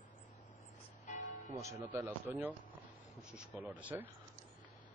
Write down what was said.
Cómo se nota el otoño con sus colores, ¿eh?